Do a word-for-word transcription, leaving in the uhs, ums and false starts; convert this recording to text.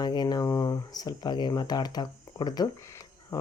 ಹಾಗೆ ನಾವು ಸ್ವಲ್ಪ ಹಾಗೆ ಮಾತಾಡ್ತಾ ಕುಡಿದು.